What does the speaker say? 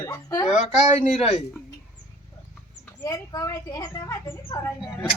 એવા કાંઈ નહીં રહી. જેરી કવાય છે એ તો વાત નહીં ખરાઈ.